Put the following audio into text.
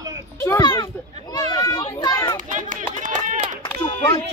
Two.